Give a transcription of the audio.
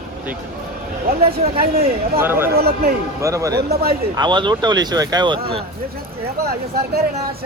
ठीक आहे. बोलल्याशिवाय काही नाही हे बघा, बरोबर. कोणी बोलत नाही. बरोबर आहे. बोललं पाहिजे. आवाज उठवल्याशिवाय काय होत नाही. हे बघा, हे सरकार आहे ना.